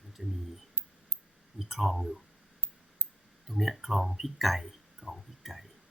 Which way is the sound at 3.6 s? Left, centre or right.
Centre.